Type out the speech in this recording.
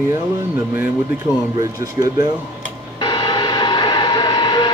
Allen, the man with the cornbread, just got down.